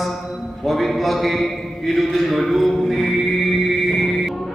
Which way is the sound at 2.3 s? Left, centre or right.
Centre.